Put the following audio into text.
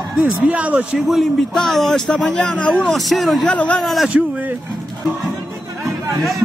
Desviado, llegó el invitado esta mañana, 1-0, ya lo gana la Juve.